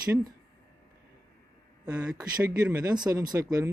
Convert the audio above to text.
İçin kışa girmeden sarımsaklarımızı